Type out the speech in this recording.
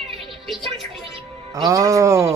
Oh.